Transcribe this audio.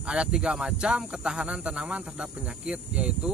Ada tiga macam ketahanan tanaman terhadap penyakit, yaitu